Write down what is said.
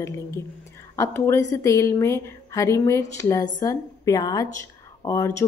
कर लेंगे। अब थोड़े से तेल में हरी मिर्च, लहसुन, प्याज और जो